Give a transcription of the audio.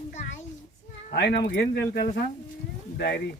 हाय नमक घेऊन जाईल त्याला सांग डायरी.